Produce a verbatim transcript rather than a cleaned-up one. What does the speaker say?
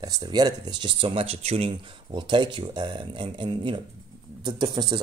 That's the reality. There's just so much a tuning will take you, um, and, and you know, the differences.